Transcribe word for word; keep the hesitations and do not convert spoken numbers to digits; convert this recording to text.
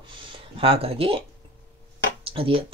ಹಾಗಾಗಿ ಅದು.